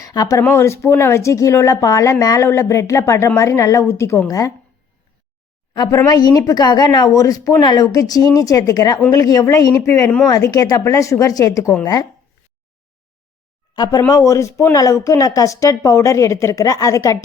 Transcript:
அப்புறமா ஒரு ஸ்பூனை வச்சு கீழே உள்ள பாலை மேலே உள்ள ப்ரெட்டில் படுற மாதிரி நல்லா ஊற்றிக்கோங்க. அப்புறமா இனிப்புக்காக நான் ஒரு ஸ்பூன் அளவுக்கு சீனி சேர்த்துக்கிறேன். உங்களுக்கு எவ்வளோ இனிப்பு வேணுமோ அதுக்கேற்றாப்புல சுகர் சேர்த்துக்கோங்க. அப்புறமா ஒரு ஸ்பூன் அளவுக்கு நான் கஸ்டர்ட் பவுடர் எடுத்துருக்கிறேன். அதை கட்டி.